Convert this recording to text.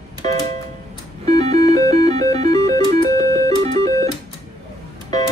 (no speech)